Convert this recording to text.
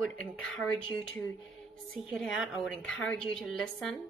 Would encourage you to seek it out. I would encourage you to listen.